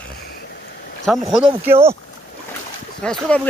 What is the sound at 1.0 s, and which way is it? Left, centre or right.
Speech, centre.